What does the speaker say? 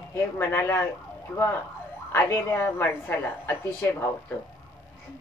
हे मनाला किंवा आलेल्या माणसाला अतिशय भावतं.